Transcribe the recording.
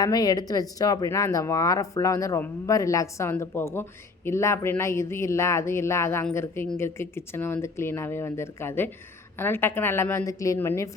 எல்லாமே எடுத்து வச்சிட்டோம் அப்படின்னா அந்த வாரம் ஃபுல்லாக வந்து ரொம்ப ரிலாக்ஸாக வந்து போகும். இல்லை அப்படின்னா இது இல்லை, அது இல்லை, அது அங்கே இருக்குது, இங்கே இருக்குது, கிச்சனும் வந்து க்ளீனாகவே வந்து இருக்காது. அதனால் டக்குன்னு எல்லாமே வந்து க்ளீன் பண்ணி.